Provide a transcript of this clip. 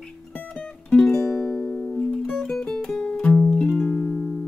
(no speech)